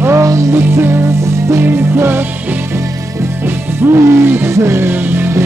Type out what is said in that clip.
On the testing craft, breathing.